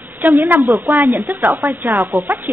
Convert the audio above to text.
Trong những năm vừa qua, nhận thức rõ vai trò của phát triển.